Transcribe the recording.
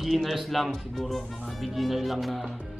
Beginners lang siguro, mga beginner lang na.